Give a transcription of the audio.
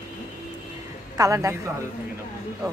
Colour দেখো।